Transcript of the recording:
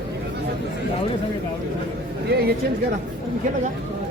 हे चेंज करा. तुम्ही केलं का?